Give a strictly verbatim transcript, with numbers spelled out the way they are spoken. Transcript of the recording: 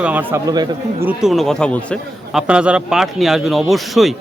আমার সাবলু ভাই একটা খুব গুরুত্বপূর্ণ কথা বলছে, আপনারা যারা পাট নিয়ে আসবেন অবশ্যই।